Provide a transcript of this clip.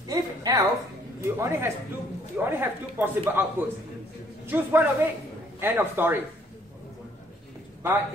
If else, you only have two possible outputs. Choose one of it, end of story. But